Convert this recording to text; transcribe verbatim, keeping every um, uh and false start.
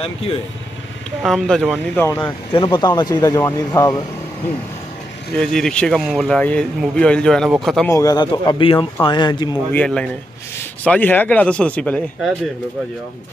Time ਕੀ ਹੋਏ? Time ਦਾ ਜਵਾਨੀ ਦਾ ਹੋਣਾ ਹੈ, ਤੈਨੂੰ ਪਤਾ ਹੋਣਾ चाहिए जवानी साहब। ये जी रिक्शे का मोल है। ये मोबिल ऑयल जो है ना, वो ख़त्म हो गया था, तो अभी हम आए हैं जी मोबिल ऑयल लेने। साजी है ਕਿਹੜਾ, ਦੱਸੋ ਤੁਸੀਂ ਪਹਿਲੇ। ਇਹ ਦੇਖ ਲਓ ਭਾਜੀ, ਆਹ।